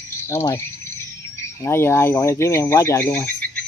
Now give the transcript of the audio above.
Đúng rồi. Nãy giờ ai gọi kiếm em quá trời luôn rồi.